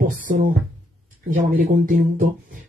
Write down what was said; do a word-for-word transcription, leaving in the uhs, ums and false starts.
possono, diciamo, avere contenuto.